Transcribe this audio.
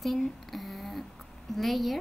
Thin layer.